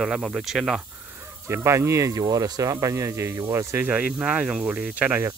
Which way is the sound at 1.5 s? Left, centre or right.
Right.